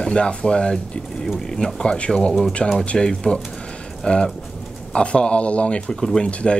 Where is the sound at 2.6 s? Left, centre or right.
Centre.